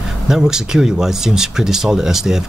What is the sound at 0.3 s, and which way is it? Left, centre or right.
Speech, centre.